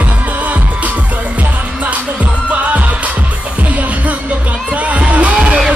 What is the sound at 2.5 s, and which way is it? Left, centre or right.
Music, right.